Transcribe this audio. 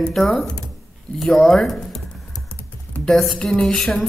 Enter your destination.